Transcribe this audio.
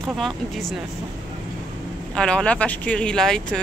99. Alors la Vache qui rit light.